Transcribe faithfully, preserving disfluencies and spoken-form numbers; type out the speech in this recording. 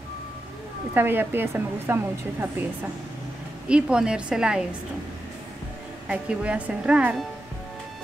Esta bella pieza, me gusta mucho esta pieza. Y ponérsela a esto. Aquí voy a cerrar.